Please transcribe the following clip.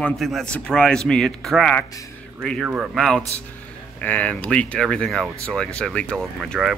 One thing that surprised me, it cracked right here where it mounts and leaked everything out. So like I said, leaked all over my driveway.